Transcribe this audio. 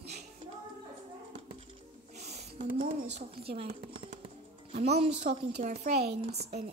My mom is talking to her friends and.